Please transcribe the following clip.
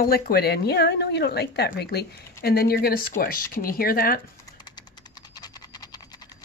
Liquid in. Yeah, I know you don't like that, Wrigley. And then you're going to squish. Can you hear that?